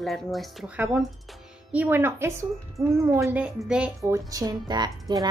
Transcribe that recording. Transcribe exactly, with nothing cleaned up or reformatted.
Nuestro jabón. Y bueno, es un, un molde de ochenta gramos.